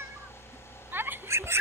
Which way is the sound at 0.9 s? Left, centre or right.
Right.